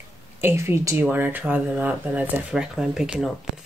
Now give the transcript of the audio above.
If you do want to try them out, then I definitely recommend picking up the